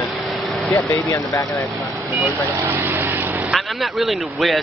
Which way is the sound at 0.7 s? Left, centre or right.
Left.